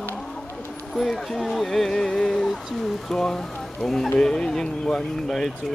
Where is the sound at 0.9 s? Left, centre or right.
Centre.